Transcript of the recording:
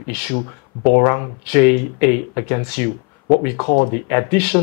Issue Borang J8 against you, what we call the additional